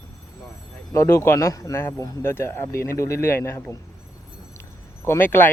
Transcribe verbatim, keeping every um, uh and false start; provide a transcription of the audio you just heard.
เราดูก่อนเนาะนะครับผมเดี๋ยวจะอัปเดตให้ดูเรื่อยๆนะครับผม ก็ไม่ไกล